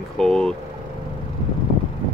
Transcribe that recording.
Coal.